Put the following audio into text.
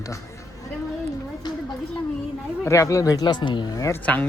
अरे, मला मध्ये बघितलं मी नाही. अरे, आपल्याला भेटलाच नाही यार चांगला.